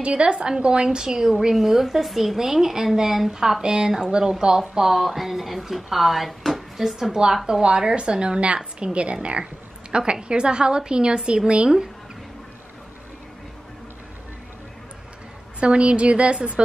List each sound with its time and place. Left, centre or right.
0.0 s a woman's voice: right
1.5 s a woman's voice: centre; by 11.9 s right
15.6 s a woman's voice: right